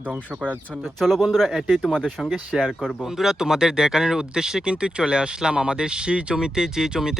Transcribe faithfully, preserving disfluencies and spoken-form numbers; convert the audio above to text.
ধ্বংস করার জন্য। চলো বন্ধুরা, এটাই তোমাদের সঙ্গে শেয়ার করব। বন্ধুরা, তোমাদের দেখানোর উদ্দেশ্যে কিন্তু চলে আসলাম আমাদের সেই জমিতে, যে জমিতে।